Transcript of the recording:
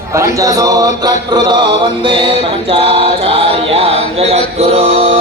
పంచసూత్రకృతో వందే పంచాచార్యాన్ జగద్గురు.